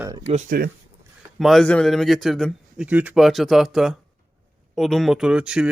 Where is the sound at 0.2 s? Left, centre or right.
Right.